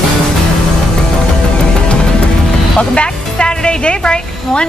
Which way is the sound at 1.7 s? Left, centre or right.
Left.